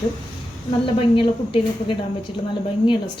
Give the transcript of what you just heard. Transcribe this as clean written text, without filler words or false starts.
നല്ല ഭംഗിയുള്ള കുട്ടികൾക്കൊക്കെ ഇടാൻ പറ്റിയിട്ടുള്ള നല്ല ഭംഗിയുള്ള.